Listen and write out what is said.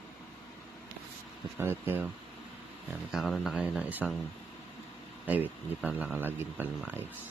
Search ulit kayo. Ayan, magkakaroon na kayo ng isang, ay wait, hindi pa nakalagin pala maayos.